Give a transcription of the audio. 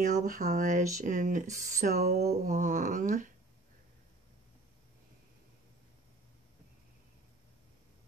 Nail polish in so long.